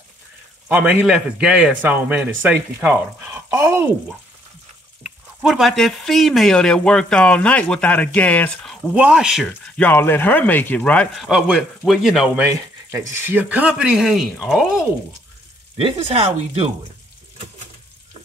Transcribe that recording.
Oh, man, he left his gas on, man. His safety caught him. Oh, what about that female that worked all night without a gas washer? Y'all let her make it, right? Well, you know, man, she a company hand. Oh, this is how we do it.